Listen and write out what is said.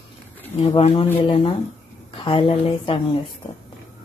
हे बनवून दिलं ना, खायला लई चांगले असतात.